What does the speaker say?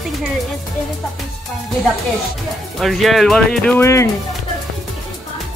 Here is it is a fish pond with a fish. Marciel, what are you doing?